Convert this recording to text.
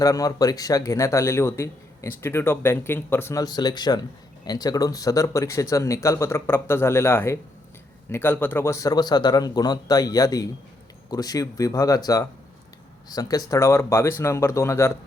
केंद्रांवर परीक्षा घेण्यात आलेली होती. Institute of Banking Personnel Selection यांच्याकडून सदर परीक्षेचं निकालपत्रक प्राप्त झालेलं आहे. निकालपत्र व सर्वसाधारण गुणवत्ता यादी कृषी विभागाचा संकेतस्थळावर 22 नोव्हेंबर 2000.